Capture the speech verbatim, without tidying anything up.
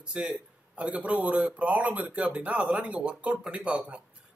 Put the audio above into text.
அதுக்கப்புறம் ஒரு ப்ராப்ளம் இருக்கு அப்படின்னா அதெல்லாம் நீங்க ஒர்க் அவுட் பண்ணி பார்க்கணும்.